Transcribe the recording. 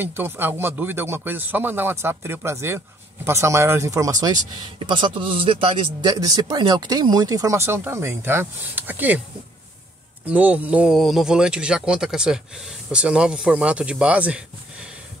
Então, alguma dúvida, alguma coisa, é só mandar um WhatsApp, teria o prazer em passar maiores informações e passar todos os detalhes desse painel, que tem muita informação também, tá? Aqui no volante ele já conta com esse novo formato de base.